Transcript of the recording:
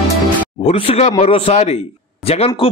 వరుసగా మరోసారి జగన్కు.